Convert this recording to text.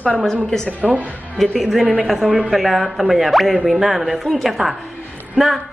Πάρω μαζί μου και σε αυτό, γιατί δεν είναι καθόλου καλά τα μαλλιά. Πρέπει να ανανεωθούν και αυτά. Να.